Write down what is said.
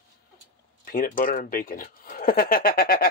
Peanut butter and bacon.